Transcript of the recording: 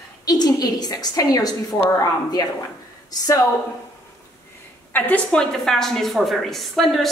1886, 10 years before the other one. So at this point, the fashion is for very slender